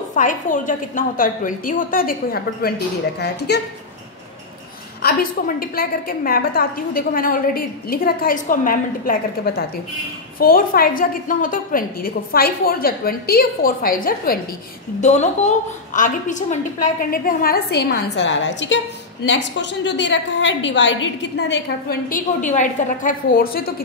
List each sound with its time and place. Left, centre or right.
0.1 s a woman's voice: left
5.0 s a woman's voice: left